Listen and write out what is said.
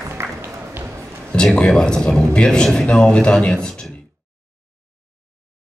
Dziękuję bardzo. To był pierwszy finałowy taniec, czyli...